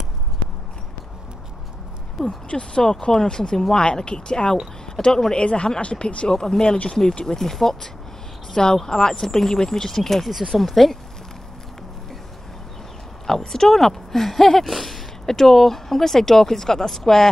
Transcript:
Ooh, just saw a corner of something white and I kicked it out. I don't know what it is. I haven't actually picked it up. I've merely just moved it with my foot. So I like to bring you with me just in case it's for something. Oh, it's a doorknob. A door. I'm going to say door because it's got that square.